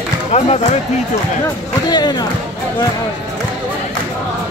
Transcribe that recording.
Kalmaz abi tî to. Xwedê êna.